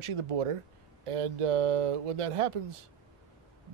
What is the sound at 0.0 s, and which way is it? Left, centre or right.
Speech, right.